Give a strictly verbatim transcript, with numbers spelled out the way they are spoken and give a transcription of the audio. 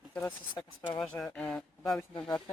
I teraz jest taka sprawa, że e, podałeś mi tę kartę.